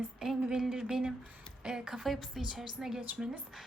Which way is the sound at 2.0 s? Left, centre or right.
Centre.